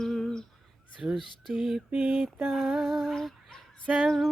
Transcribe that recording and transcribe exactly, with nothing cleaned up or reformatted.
సృష్టి పిత సర్వ.